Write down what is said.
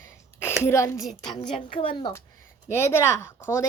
그런 짓 당장 그만둬. 얘들아, 거대.